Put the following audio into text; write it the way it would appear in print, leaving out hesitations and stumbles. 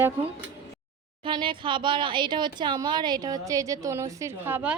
এখন এখানে খাবার, এটা হচ্ছে আমার, এটা হচ্ছে এই যে তনুশ্রীর খাবার।